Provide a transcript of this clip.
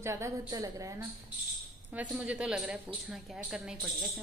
ज़्यादा भद्दा लग रहा है ना, वैसे मुझे तो लग रहा है, पूछना क्या है, करना ही पड़ेगा।